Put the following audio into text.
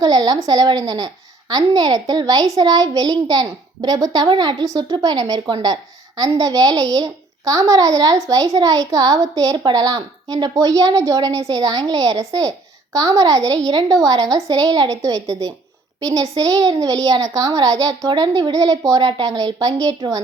எல்லாம் செலவழிந்தன. அந்நேரத்தில் வைசராய் வெலிங்டன் பிரபு தமிழ்நாட்டில் சுற்றுப்பயணம் மேற்கொண்டார். அந்த வேளையில் காமராஜரால் வைசராய்க்கு ஆபத்து ஏற்படலாம் என்ற பொய்யான ஜோடனை செய்த ஆங்கிலேய அரசு காமராஜரை 2 வாரங்கள் சிறையில் அடைத்து வைத்தது. பின்னர் சிறையிலிருந்து வெளியான காமராஜர் தொடர்ந்து விடுதலை போராட்டங்களில் பங்கேற்று.